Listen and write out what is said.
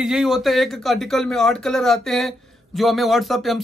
यही होता है, एक आर्टिकल में 8 कलर आते हैं जो हमें व्हाट्सएप पे हम।